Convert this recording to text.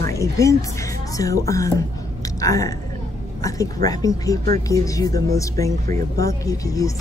My events. So I think wrapping paper gives you the most bang for your buck. You can use